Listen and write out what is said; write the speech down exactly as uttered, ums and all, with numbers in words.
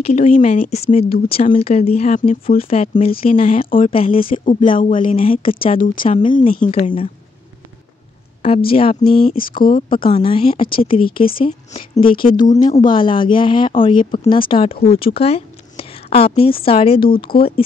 Kilo ही मैंने इसमें दूध शामिल कर दिया है। आपने full fat milk लेना है और पहले से उबला हुआ लेना है, कच्चा दूध शामिल नहीं करना। अब जी आपने इसको पकाना है अच्छे तरीके से। देखिए दूध में उबाल आ गया है और ये पकना स्टार्ट हो चुका है। आपने सारे दूध को इस।